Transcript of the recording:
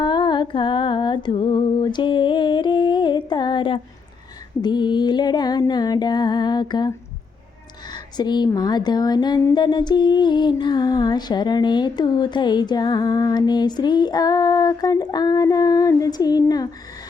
ડાઘા, ધોજે રે તારા દિલડાના ડાઘા. શ્રી માધવનંદનજીના શરણે તું થઈ જાને, શ્રી અખંડ આનંદજીના.